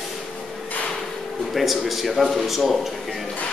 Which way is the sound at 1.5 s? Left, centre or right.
Centre.